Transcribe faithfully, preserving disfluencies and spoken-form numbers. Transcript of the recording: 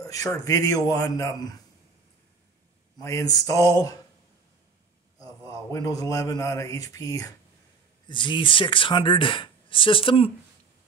A short video on um, my install of uh, Windows eleven on a H P Z six hundred system.